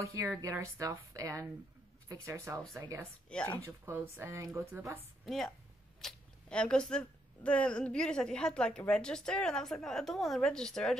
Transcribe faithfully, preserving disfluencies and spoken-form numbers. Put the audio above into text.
Here, get our stuff and fix ourselves, I guess. Yeah. Change of clothes and then go to the bus. Yeah. Yeah, because the the, the beauty said you had to like register, and I was like, no, I don't want to register. I